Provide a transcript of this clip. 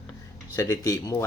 สถิติเมื่อว